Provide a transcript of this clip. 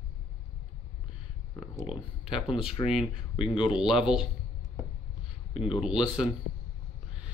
Hold on. Tap on the screen. We can go to level. We can go to listen.